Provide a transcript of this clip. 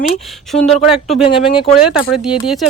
আমি সুন্দর করে একটু ভেঙে ভেঙে করে তারপরে দিয়ে দিয়েছি।